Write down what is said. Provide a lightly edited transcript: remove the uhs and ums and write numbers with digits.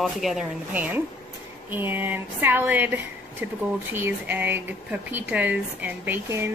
All together in the pan. And salad, typical cheese, egg, pepitas, and bacon.